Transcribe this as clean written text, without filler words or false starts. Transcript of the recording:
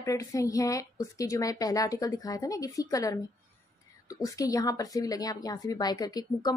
Separate ही हैं उसके, जो मैंने पहला आर्टिकल दिखाया था ना इसी कलर में, तो उसके यहाँ पर से भी लगे, आप यहाँ से भी बाय करके। मुकम्मल।